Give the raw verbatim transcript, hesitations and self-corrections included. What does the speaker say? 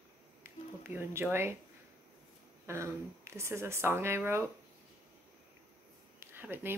Hope you enjoy. Um, this is a song I wrote. I haven't named.